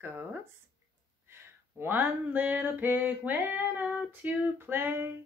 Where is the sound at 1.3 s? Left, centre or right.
Right.